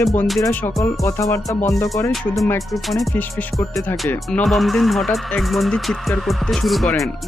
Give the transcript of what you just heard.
বন্দীরা সকল কথাবার্তা বন্ধ করে শুধু মাইক্রোফোনে ফিসফিস করতে থাকে। নবম দিন হঠাৎ এক বন্দী চিৎকার করতে শুরু করেন।